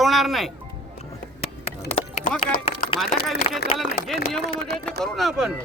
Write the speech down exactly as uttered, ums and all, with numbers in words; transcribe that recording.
होणार नाही. मग काय, माझा काय विषय झाला नाही. जे नियमामध्ये आहे ते करू ना आपण.